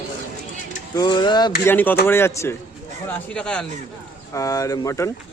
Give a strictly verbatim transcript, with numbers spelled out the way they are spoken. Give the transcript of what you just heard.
তো দাদা, বিরিয়ানি কত করে যাচ্ছে? এখন আশি টাকায় আনলিমিটেড। আর মটন?